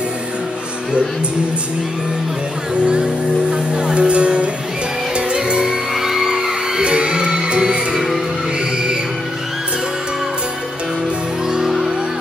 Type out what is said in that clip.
วันที่ที่นาน